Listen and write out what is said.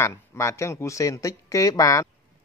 បាទអញ្ចឹងគ្រូសេបន្តិចគេបាន។